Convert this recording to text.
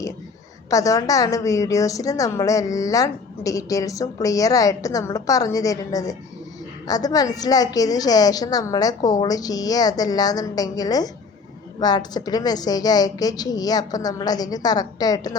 അപ്പം അതുകൊണ്ടാണ് വീഡിയോസിൽ നമ്മൾ എല്ലാ ഡീറ്റെയിൽസും ക്ലിയറായിട്ട് നമ്മൾ പറഞ്ഞു തരുന്നത്. അത് മനസ്സിലാക്കിയതിന് ശേഷം നമ്മളെ കോള് ചെയ്യുക, അതല്ലാന്നുണ്ടെങ്കിൽ വാട്സപ്പിൽ മെസ്സേജ് അയക്കുകയോ ചെയ്യുക. അപ്പം നമ്മളതിന് കറക്റ്റായിട്ട്.